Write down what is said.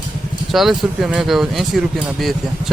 40 રૂપિયાનો એક આવ્યો, 80 રૂપિયાના બે થયા.